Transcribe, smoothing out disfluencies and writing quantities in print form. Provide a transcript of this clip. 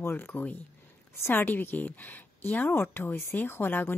বৰকৈ। চাৰ্টিফিকেট, ইয়াৰ অৰ্থ হৈছে শলাগনি।